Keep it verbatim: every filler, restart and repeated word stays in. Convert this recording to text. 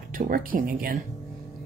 To working again.